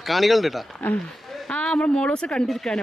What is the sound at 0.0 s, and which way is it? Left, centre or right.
Speech, centre.